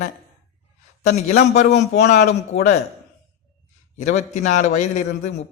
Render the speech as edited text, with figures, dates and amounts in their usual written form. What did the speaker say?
தன் இளம் பருவம் போனாலும் கூட 24 வயதிலிருந்து